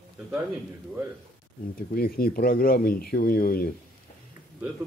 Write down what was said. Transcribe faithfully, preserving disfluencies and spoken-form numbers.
Это они мне говорят. Так у них ни программы, ничего у него нет. Да это.